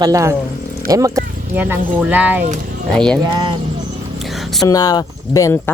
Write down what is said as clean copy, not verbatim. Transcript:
Pala. Eh, Yan ang gulay. Ayan. Yan. So na benta.